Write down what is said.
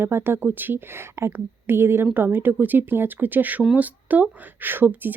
পাতা কুচি, এক দিয়ে দিলাম টমেটো কুচি, পেঁয়াজ কুচি আর সমস্ত সবজি।